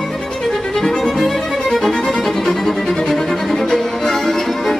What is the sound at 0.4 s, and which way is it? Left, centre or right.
Music, centre.